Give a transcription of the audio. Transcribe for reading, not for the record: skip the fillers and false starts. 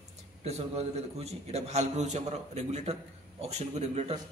Pressure ଗଜରେ ଦେଖାଉଛି। ଏଇଟା valve ରହୁଛି ଆମର ରେଗୁଲେଟର, ଅକ୍ସିଜେନକୁ ରେଗୁଲେଟର।